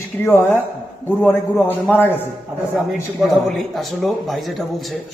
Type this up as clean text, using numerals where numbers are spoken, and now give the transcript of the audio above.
নিষ্ক্রিয় হয় গরু, অনেক গরু আমাদের মারা গেছে। আমি একটু কথা বলি, আসলে ভাই যেটা বলছে।